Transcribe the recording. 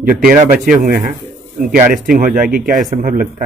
जो 13 बचे हुए हैं उनकी अरेस्टिंग हो जाएगी, क्या ये संभव लगता है?